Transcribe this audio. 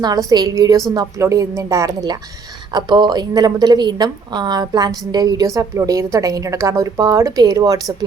നാൾ sale videos ഒന്നും upload ചെയ്യുന്നുണ്ടായിരുന്നില്ല. അപ്പോൾ ഇന്നലെ മുതൽ വീണ്ടും പ്ലാന്റ്സിന്റെ വീഡിയോസ് അപ്ലോഡ് ചെയ്ത് തുടങ്ങിയിട്ടുണ്ട്. കാരണം ഒരുപാട് പേര് വാട്സപ്പിൽ